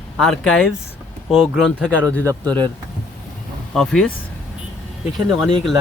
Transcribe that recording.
Archives ও গ্রন্থাগার অধিদপ্তরের office. এখানে অনেক।